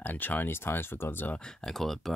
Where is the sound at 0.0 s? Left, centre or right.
Left.